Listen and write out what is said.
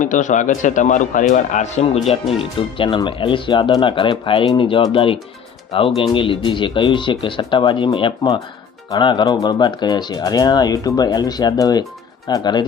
મિત્રો, સ્વાગત છે તમારું ફરીવાર આરસીએમ ગુજરાતની યુટ્યુબ ચેનલમાં. એલ્વિશ યાદવના ઘરે ફાયરિંગની જવાબદારી ભાઉ ગેંગે લીધી છે. કહ્યું છે કે સટ્ટાબાજીમાં એપમાં ઘણા ઘરો બરબાદ કર્યા છે. હરિયાણાના યુટ્યુબર એલ્વિશ યાદવના ઘરેથી.